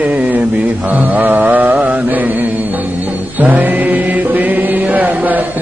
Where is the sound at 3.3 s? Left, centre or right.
Right.